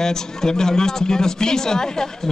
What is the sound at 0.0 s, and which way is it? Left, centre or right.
A man's voice, centre.